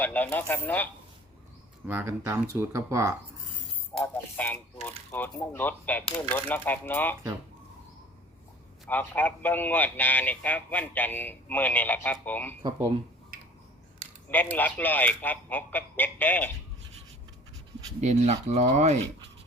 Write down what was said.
ดแล้วเนาะครับเนาะ ว่ากันตามสูตรครับพ่อ ถ้ากันตามสูตรสูตรมันลดก็คือลดเนาะครับเนาะ ครับ เอาครับเบิ้งงวดหนานี่ครับ วันจันทร์มื้อนี่แหละครับ ผม ครับผม เด่นหลักร้อยครับ6 กับ 7เด้อ เด่นหลักร้อย